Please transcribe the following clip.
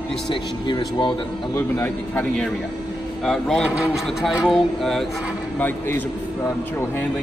This section here as well that illuminate your cutting area. Roller balls on the table, make ease of material handling.